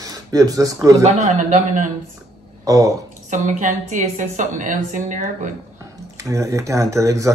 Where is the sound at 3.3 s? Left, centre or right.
Right.